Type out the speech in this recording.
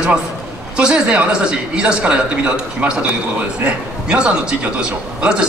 します。そしてですね、私たち飯田市からやってきましたということでですね、皆さんの地域はどうでしょう。私たち。